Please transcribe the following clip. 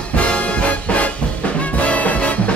(no speech)